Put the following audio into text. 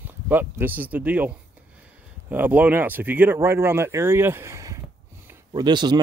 But this is the deal, blown out. So if you get it right around that area where this is